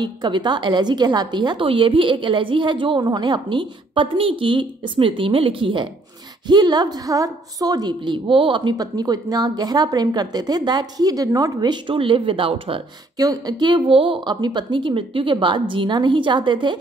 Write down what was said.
कविता elegy कहलाती है। तो ये भी एक एलेजी है जो उन्होंने अपनी पत्नी की स्मृति में लिखी है। He loved her so deeply, वो अपनी पत्नी को इतना गहरा प्रेम करते थे, that he did not wish to live without her, क्योंकि वो अपनी पत्नी की मृत्यु के बाद जीना नहीं चाहते थे।